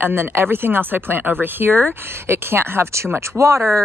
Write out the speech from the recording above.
And then everything else I plant over here, it can't have too much water.